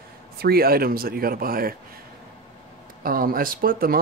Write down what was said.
Three items that you gotta buy. I split them